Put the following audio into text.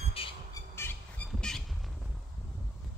(no speech)